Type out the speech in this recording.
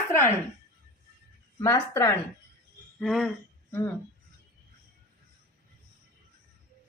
માસ્તરાણી, માસ્તરાણી. હા. હમ.